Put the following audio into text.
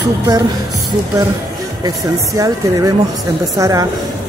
Súper, súper esencial que debemos empezar a